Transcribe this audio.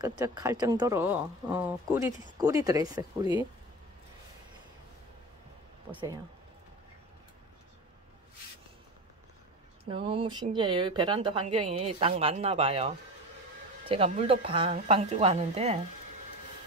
끈적할 정도로 꿀이 들어있어요. 꿀이. 보세요. 너무 신기해요. 베란다 환경이 딱 맞나 봐요. 제가 물도 팡팡 주고 하는데.